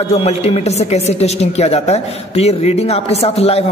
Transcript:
जो मल्टीमीटर से कैसे टेस्टिंग किया जाता है, तो ये रीडिंग आपके साथ लाइव।